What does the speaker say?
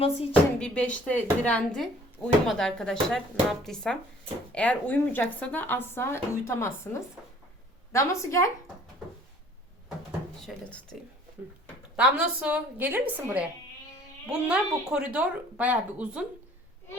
Uyuması için bir 5'te direndi. Uyumadı arkadaşlar. Ne yaptıysam. Eğer uyumayacaksa da asla uyutamazsınız. Damlasu gel. Şöyle tutayım. Damlasu gelir misin buraya? Bunlar bu koridor bayağı bir uzun.